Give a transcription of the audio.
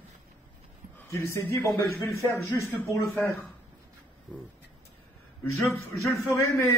Qu'il s'est dit, bon ben je vais le faire juste pour le faire. Je le ferai, mais